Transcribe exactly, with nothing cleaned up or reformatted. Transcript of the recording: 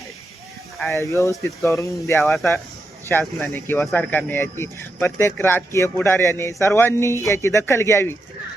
आ, व्यवस्थित करून द्यावा सा शासनाने किंवा सरकारने याची, प्रत्येक राजकीय पुढाऱ्याने, सर्वांनी याची दखल घ्यावी.